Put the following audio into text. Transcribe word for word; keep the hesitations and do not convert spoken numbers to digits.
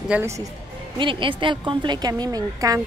Ya lo hiciste. Miren, este es el cornflake que a mí me encanta.